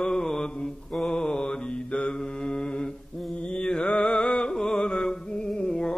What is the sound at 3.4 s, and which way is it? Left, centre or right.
Music, centre.